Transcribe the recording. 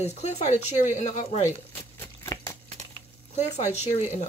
Clarify the Chariot in the upright. Clarify Chariot in the